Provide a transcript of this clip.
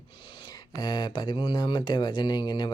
13-ാമത്തെ വചനം ഇങ്ങനെ.